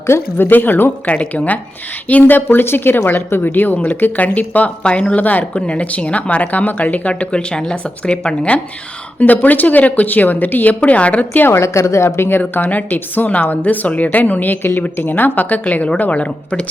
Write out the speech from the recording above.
விதைகளும் கிடைக்குங்க. இந்த புளிச்சக்கீரை வளர்ப்பு வீடியோ உங்களுக்கு கண்டிப்பாக பயனுள்ளதாக இருக்கும்னு நினச்சிங்கன்னா மறக்காமல் கள்ளிக்காட்டுக்குயில் சேனலை சப்ஸ்கிரைப் பண்ணுங்கள். இந்த புளிச்சக்கீரை குச்சியை வந்துட்டு எப்படி அடர்த்தியாக வளர்க்குறது அப்படிங்கிறதுக்கான டிப்ஸும் நான் வந்து சொல்லிடுறேன். நுனியை கிள்ளி விட்டிங்கன்னா பக்க கிளைகளோட வளரும். பிடிச்ச.